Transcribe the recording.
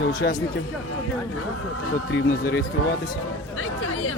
Учасників потрібно зареєструватися.